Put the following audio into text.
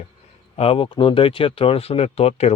આવક નોંધાઈ છે 373.